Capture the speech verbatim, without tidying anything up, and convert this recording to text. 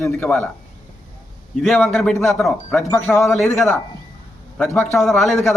ఎందుకు ఇవ్వాలా? ఇదే వంకన పెట్టిన అతను ప్రతిపక్ష హోదా లేదు కదా, ప్రతిపక్ష హోదా రాలేదు కదా.